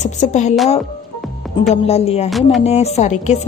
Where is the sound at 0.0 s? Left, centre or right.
Centre.